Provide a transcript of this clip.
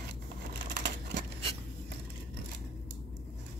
(no speech)